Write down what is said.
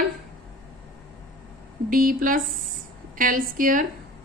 D plus L square.